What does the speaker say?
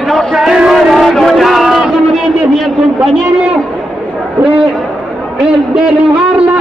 No se ha robado ya. Como bien decía el compañero, el derogar la